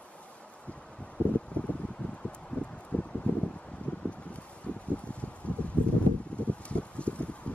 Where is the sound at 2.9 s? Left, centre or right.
Left.